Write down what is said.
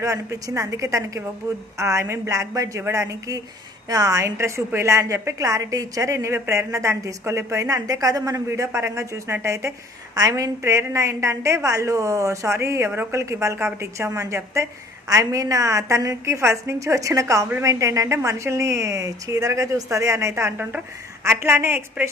అనిపించింది. అందుకే తనకి I mean black badge ఇవ్వడానికి ఇంట్రెస్ట్ చూపేలా అని చెప్పి క్లారిటీ ఇచ్చారు. ఎనీవే ప్రేరణ దాన్ని తీసుకోలేకపోయింది. అంతేకాదు మనం వీడియో పరంగా చూసినట్టయితే I mean ప్రేరణ ఏంటంటే వాళ్ళు సారీ ఎవరో ఒకరికి ఇవ్వాలి కాబట్టి ఇచ్చామని చెప్తే, I mean తనకి ఫస్ట్ నుంచి వచ్చిన కాంప్లిమెంట్ ఏంటంటే మనుషుల్ని చీదరగా చూస్తుంది అని అయితే అంటుంటారు. అట్లానే ఎక్స్ప్రెషన్.